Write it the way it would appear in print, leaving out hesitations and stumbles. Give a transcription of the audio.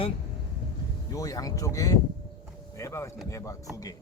요 양쪽에 레바가 있습니다. 레바 두 개.